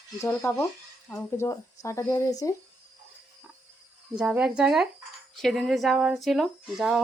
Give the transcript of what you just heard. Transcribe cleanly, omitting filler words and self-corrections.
জল খাবো। আর ওকে চাটা দিয়ে দিয়েছি। যাবে এক জায়গায়, সেদিন যে যাওয়ার ছিল যাওয়া।